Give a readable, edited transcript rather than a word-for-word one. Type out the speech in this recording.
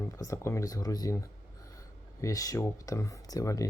Мы познакомились, грузин. Вещи оптом. Це Валерий.